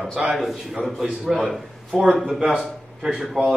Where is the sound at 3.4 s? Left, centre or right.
Centre.